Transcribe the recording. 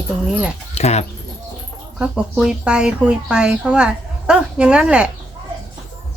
ตรงนี้แหละ ครับ เขาก็คุยไปคุยไปเขาว่า เอออย่างนั้นแหละ